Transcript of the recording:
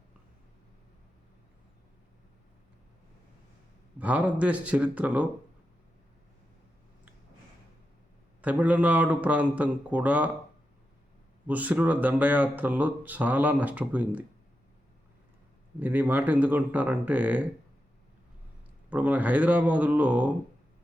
భారతదేశ చరిత్రలో తమిళనాడు ప్రాంతం కూడా ముస్లింల దండయాత్రల్లో చాలా నష్టపోయింది. నేను ఈ మాట ఎందుకంటున్నానంటే, ఇప్పుడు మన హైదరాబాదులో